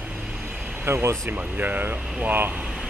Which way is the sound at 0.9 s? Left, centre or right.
Right.